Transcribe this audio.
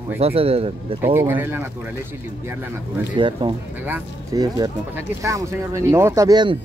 Nos hace de todo. Hay que querer la naturaleza y limpiar la naturaleza. Es cierto. ¿Verdad? Sí, es cierto. Pues aquí estamos, señor Benigno. No, está bien.